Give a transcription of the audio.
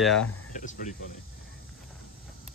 Yeah. It was pretty funny.